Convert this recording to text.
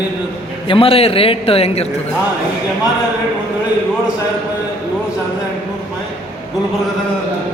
MRI rate ಹೆಂಗಿರ್ತದೆ? ಹಾಂ, ಈಗ MRI rate ಒಂದು ವೇಳೆ 7,000 ರೂಪಾಯಿ, 7,800 ರೂಪಾಯಿ ಗುಲ್ಬರ್ಗದಾಗ.